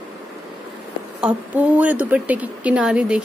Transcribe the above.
और पूरे दुपट्टे की किनारे देखिए।